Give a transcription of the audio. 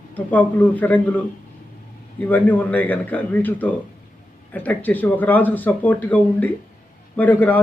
తుపాకులు, ఫిరంగులు ఇవన్నీ ఉన్నాయి కనుక వీటితో అటాక్ చేసి ఒక రాజుకు సపోర్ట్గా ఉండి మరొక.